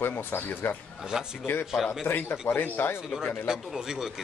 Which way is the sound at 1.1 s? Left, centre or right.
Centre.